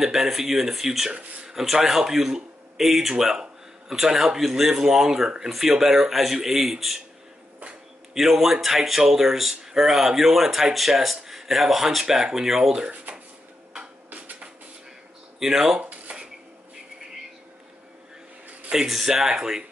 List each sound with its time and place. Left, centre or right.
0.0 s speech: centre
8.1 s speech: centre
13.1 s a sound: right
15.3 s speech: centre
15.8 s a sound: right
18.9 s speech: centre